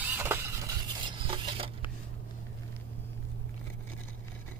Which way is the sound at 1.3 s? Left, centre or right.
Right.